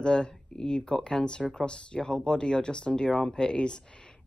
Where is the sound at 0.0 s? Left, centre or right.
Left.